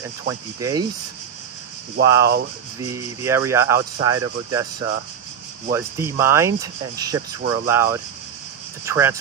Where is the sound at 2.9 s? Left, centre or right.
Centre.